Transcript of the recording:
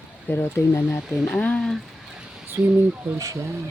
Pero tingnan natin. Ah, swimming pool siya.